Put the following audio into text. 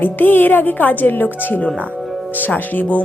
বাড়িতে এর আগে কাজের লোক ছিল না। শাশুড়ি।